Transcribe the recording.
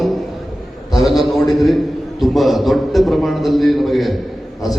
ತಾವೆಲ್ಲ ನೋಡಿದ್ರಿ, ತುಂಬ ದೊಡ್ಡ ಪ್ರಮಾಣದಲ್ಲಿ ನಮಗೆ.